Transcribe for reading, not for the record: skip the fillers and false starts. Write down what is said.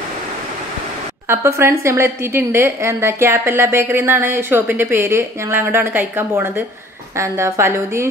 അപ്പോൾ ഫ്രണ്ട്സ്, നമ്മൾ എത്തിയിട്ടുണ്ട്. എന്താ ക്യാപ്പെല്ല ബേക്കറി എന്നാണ് ഷോപ്പിന്റെ പേര്. ഞങ്ങൾ അങ്ങോട്ടാണ് കഴിക്കാൻ പോണത്. എന്താ ഫലൂദയും.